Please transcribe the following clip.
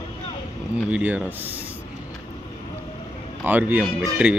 விடிஆர்எஸ் ORVM வெற்றி.